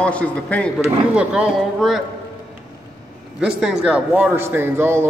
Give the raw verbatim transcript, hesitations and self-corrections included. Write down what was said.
Polishes the paint, but if you look all over it, this thing's got water stains all